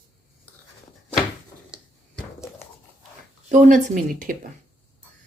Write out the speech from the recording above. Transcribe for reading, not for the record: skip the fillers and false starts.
2च minute हे पहा.